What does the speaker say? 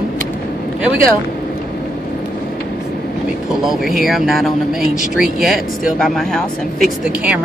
Here we go. Let me pull over here. I'm not on the main street yet. Still by my house, and fix the camera.